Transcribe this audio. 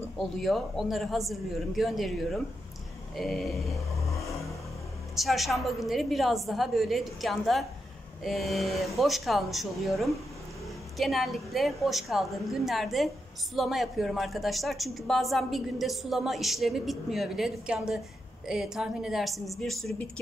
oluyor. Onları hazırlıyorum, gönderiyorum. Çarşamba günleri biraz daha böyle dükkanda boş kalmış oluyorum. Genellikle boş kaldığım günlerde sulama yapıyorum arkadaşlar. Çünkü bazen bir günde sulama işlemi bitmiyor bile. Dükkanda tahmin edersiniz bir sürü bitki.